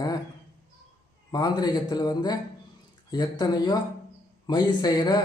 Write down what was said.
மாந்திரீகத்தில் வந்து எத்தனையோ மை செய்கிற.